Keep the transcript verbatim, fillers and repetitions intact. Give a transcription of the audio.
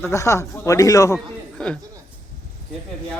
હતા વડીલો.